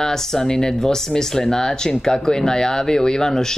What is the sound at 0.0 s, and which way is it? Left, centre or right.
Speech, centre.